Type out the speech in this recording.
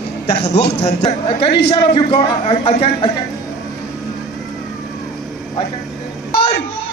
تاخذ وقتها. Can you shut off your car? I can't. I can't. I can't.